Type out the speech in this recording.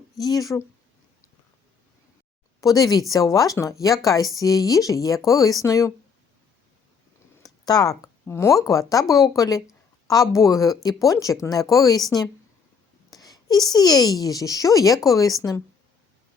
Їжу. Подивіться уважно, яка із цієї їжі є корисною. Так, морква та брокколі, а бургер і пончик не корисні. Із цієї їжі що є корисним?